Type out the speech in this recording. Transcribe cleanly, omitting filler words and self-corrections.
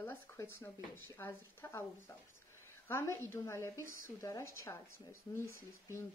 ყველას ქვეცნობიერში, აზრთა აურზაურს. ღამე იდუმალების სუდარას ჩააცმევს, ნისლის.